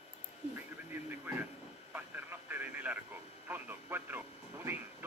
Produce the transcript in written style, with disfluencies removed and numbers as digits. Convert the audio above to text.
Independiente juegan Paternoster en el arco, fondo 4, Budín.